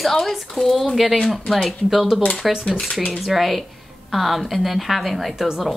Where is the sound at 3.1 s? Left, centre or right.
Centre.